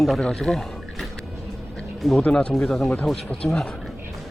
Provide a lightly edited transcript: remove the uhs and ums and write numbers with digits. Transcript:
그래가지고 로드나 전기 자전거를 타고 싶었지만.